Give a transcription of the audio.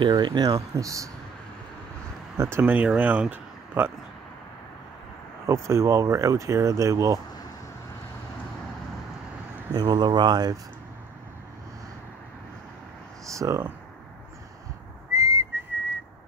Here right now, there's not too many around, but hopefully while we're out here they will arrive. So.